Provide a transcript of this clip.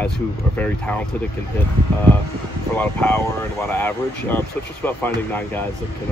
Guys who are very talented and can hit for a lot of power and a lot of average. So it's just about finding 9 guys that can.